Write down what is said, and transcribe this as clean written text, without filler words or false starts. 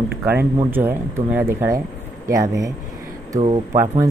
Current mode जो है तो मेरा दिखा रहा है यहाँ पे है। तो परफॉर्मेंस।